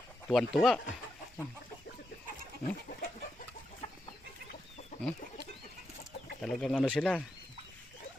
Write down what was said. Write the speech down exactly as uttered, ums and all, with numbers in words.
Tuwan-tuwa. Hmm? Hmm? Talagang ano sila.